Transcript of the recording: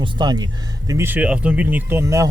Стані. Тим більше автомобіль ніхто не